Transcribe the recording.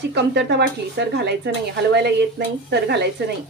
कमतरता वाटली तर घालायचं नाही, हलवायला येत नाही तर घालायचं नाही.